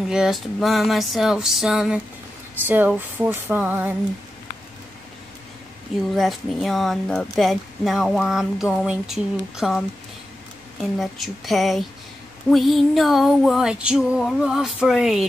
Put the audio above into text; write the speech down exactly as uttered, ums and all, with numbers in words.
Just to buy myself some self for fun. You left me on the bed, now I'm going to come and let you pay. We know what you're afraid.